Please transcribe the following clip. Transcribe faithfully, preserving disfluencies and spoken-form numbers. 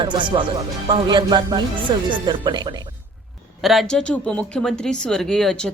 स्वागत. पाहुयात बातमी सविस्तरपणे. राज्याचे उपमुख्यमंत्री स्वर्गीय.